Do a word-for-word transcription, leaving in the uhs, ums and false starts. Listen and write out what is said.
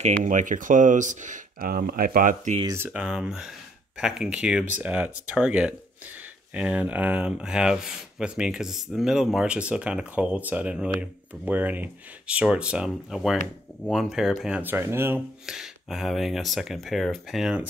Like your clothes. Um, I bought these um, packing cubes at Target, and um, I have with me, because it's the middle of March, it's still kind of cold, so I didn't really wear any shorts. Um, I'm wearing one pair of pants right now. I'm having a second pair of pants.